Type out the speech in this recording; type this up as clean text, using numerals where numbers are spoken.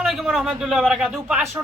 আলাইকুম রহমতুল্লাহ বারাকাতু। 500।